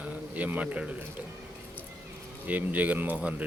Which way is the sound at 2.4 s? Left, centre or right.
Right.